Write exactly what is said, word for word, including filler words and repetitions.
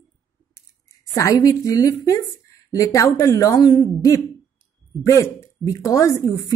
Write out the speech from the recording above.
Sigh with relief means let out a long deep breath because you feel.